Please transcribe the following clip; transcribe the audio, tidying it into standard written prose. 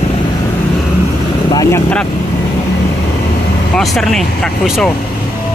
Banyak truk monster nih, truk Fuso.